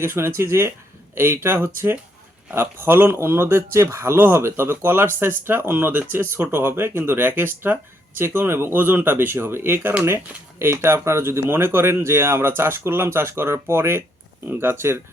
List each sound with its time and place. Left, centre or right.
0.0 s speech: right